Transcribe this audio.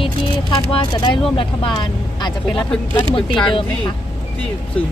ที่คาดว่าจะได้ร่วมรัฐบาลอาจจะเป็นรัฐมนตรีเดิมไหมคะ ที่สื่อ